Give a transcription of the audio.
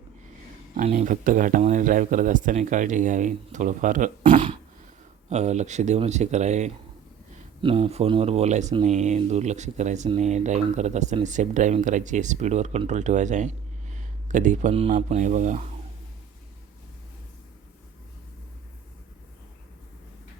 आणि फक्त घाटामध्ये ड्राईव्ह करत असताना काळजी घ्यावी, थोडंफार लक्ष देऊनच हे करावे. फोनवर बोलायचं नाही, दुर्लक्ष करायचं नाही. ड्रायव्हिंग करत असताना सेफ ड्रायव्हिंग करायची आहे, स्पीडवर कंट्रोल ठेवायचा आहे. कधी पण आपण हे बघा.